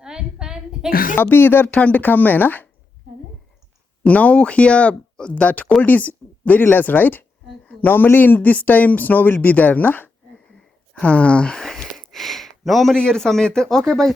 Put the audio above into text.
I'm fine, thank you. अभी इधर ठंड कम है ना? Now here that cold is very less, right? Normally in this time snow will be there, na? हाँ, normally ഈ ഒരു സമയത്ത്. Okay, bye.